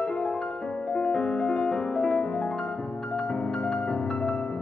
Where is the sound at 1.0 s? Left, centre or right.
Left.